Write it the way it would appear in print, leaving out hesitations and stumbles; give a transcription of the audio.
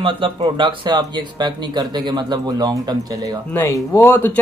मतलब प्रोडक्ट से आप ये एक्सपेक्ट नहीं करते कि मतलब वो लॉन्ग टर्म चलेगा। नहीं, वो तो।